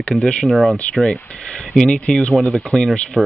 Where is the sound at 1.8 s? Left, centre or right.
Centre.